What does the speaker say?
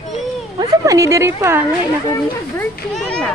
Unsa pa ni diri pa? Lahi na ko ni.